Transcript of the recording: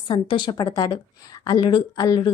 సంతోషపడతాడు. అల్లుడు.